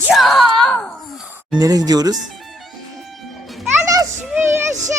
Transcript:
Nereye gidiyoruz? Alışverişe.